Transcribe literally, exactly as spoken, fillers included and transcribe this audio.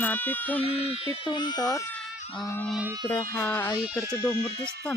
ना, तिथून तिथून तर इकडं हा इकडचं डोंगर दिसतो.